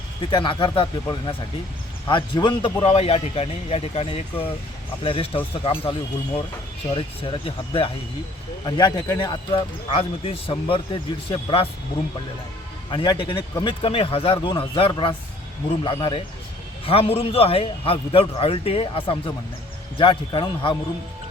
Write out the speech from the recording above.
ते त्या नाकारतात पेपर देण्यासाठी. हा जिवंत पुरावा या ठिकाणी. एक आपल्या रेस्ट हाऊसचं काम चालू आहे. गुलमोहर शहराची हद्द आहे ही आणि या ठिकाणी आता आज मिती 100 ते 150 ब्रास मुरुम पडलेला आहे आणि या ठिकाणी कमीत कमी 1000-2000 ब्रास मुरुम लागणार आहे. हा मुरुम जो आहे हा विदाऊट रॉयल्टी आहे असं आमचं म्हणणं आहे. ज्या ठिकाणाहून हा मुरुम.